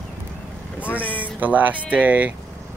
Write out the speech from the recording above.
This is the last day.